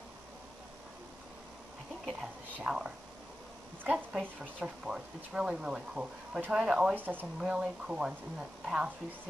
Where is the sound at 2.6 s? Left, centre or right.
Centre.